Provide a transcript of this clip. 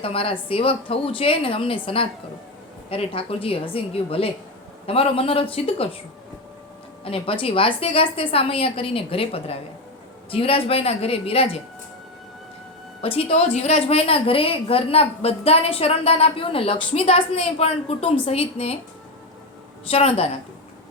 તમારા સેવક થવું છે ને અમને સનાત કરો. ત્યારે ઠાકોરજીએ હસીને કહ્યું, ભલે, તમારો મનોરથ સિદ્ધ કરશું. અને પછી વાજતે ગાજતે સામૈયા કરીને ઘરે પધરાવ્યા. જીવરાજભાઈના ઘરે બિરાજ્યા. પછી તો જીવરાજભાઈના ઘરે ઘરના બધાને શરણદાન આપ્યું અને લક્ષ્મીદાસને પણ કુટુંબ સહિતને શરણદાન આપ્યું.